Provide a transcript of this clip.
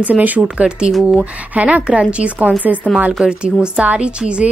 से मैं शूट करती हूँ, है ना, क्रंचीज कौन से इस्तेमाल करती हूँ, सारी चीज़ें।